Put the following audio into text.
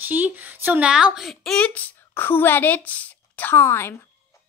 So now it's credits time.